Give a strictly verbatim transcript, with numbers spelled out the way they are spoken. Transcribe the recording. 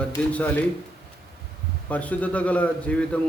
గద్దించాలి. పరిశుద్ధత గల జీవితము.